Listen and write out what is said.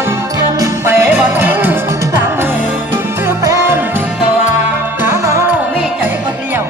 เงินไปบ่ถึงทางมือคือแฟนก็ว่าหามาเฮามีใจคนเดียว